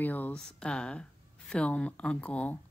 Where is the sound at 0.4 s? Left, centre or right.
Centre.